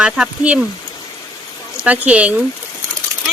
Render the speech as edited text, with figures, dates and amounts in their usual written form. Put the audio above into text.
ลาทับทิม ปลาเข็ง